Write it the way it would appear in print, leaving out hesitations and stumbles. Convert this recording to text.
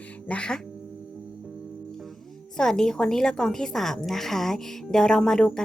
นะคะ สวัสดีคนที่เลือกกองที่ 3 นะคะ เดี๋ยวเรามาดูกัน